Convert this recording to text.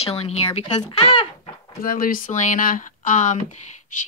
Chilling here because I lose Selena. She